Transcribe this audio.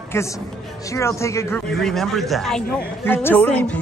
Because here, I'll take a group. You remembered that. I know. You totally.